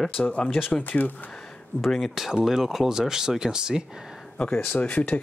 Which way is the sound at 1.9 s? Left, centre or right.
Centre.